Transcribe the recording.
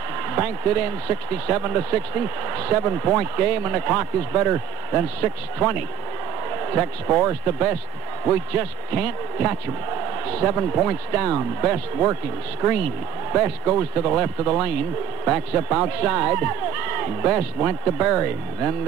Banked it in, 67-60. 7-point game, and the clock is better than 6:20. Tex Forrest the best. We just can't catch him. 7 points down. Best working. Screen. Best goes to the left of the lane. Backs up outside. Best went to Berry. Then